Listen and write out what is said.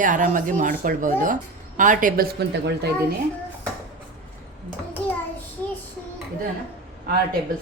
ಆರಾಮಾಗಿ ಮಾಡ್ಕೊಳ್ಬೋದು. 6 table spoon ತಗೊಳ್ತಾ ಇದ್ದೀನಿ. ಇದನ್ನು 6 ಟೇಬಲ್.